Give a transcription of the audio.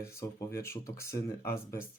Są w powietrzu toksyny, azbest.